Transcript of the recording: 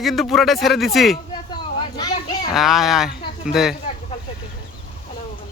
কিন্তু পুরোটাই ছেড়ে দিছি। আয় আয় দে।